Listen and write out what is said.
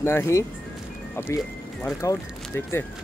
इतना ही। अभी वर्कआउट देखते हैं।